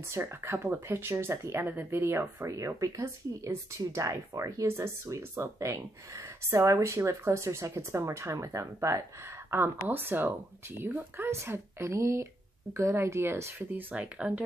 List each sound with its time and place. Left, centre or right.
0.1 s speech: right
9.5 s speech: right
11.2 s speech: right